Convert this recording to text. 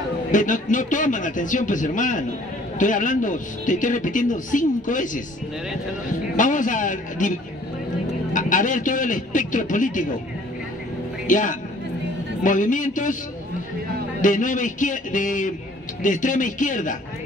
No toman atención, pues, hermano. Estoy hablando, te estoy repitiendo 5 veces. Vamos a ver todo el espectro político. Ya, movimientos de nueva izquierda, de extrema izquierda.